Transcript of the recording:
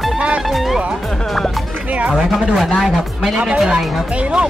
ฆ่ากูเหรอ นี่ครับ เอาไว้เข้ามาดูกันได้ครับ ไม่เล่นไม่เป็นไรครับ ตีลูก